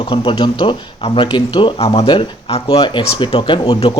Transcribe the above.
পর্যন্ত আমরা কিন্তু আমাদের আকুয়া XP token withdraw.